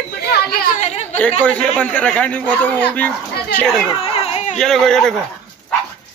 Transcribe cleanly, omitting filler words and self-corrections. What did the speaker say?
एक को इसलिए बंद कर रखा है, नहीं वो तो वो भी। ये देखो, ये देखो, ये देखो।